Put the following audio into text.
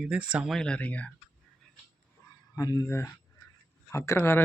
இது சமையல் அறைங்க. அந்த அக்ரஹார.